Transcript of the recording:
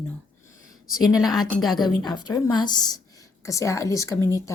So, yun na lang ating gagawin after mass kasi aalis kami ni.